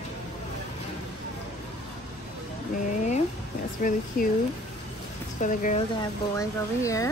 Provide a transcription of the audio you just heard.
Yeah, that's really cute. It's for the girls that have boys over here.